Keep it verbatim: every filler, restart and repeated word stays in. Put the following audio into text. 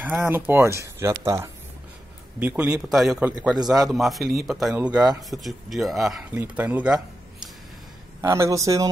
Ah, não pode. Já tá. Bico limpo, tá aí equalizado, M A F limpa, tá aí no lugar. Filtro de, de ar limpo, tá aí no lugar. Ah, mas você não